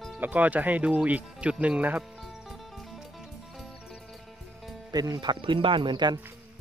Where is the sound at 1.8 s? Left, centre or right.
Right.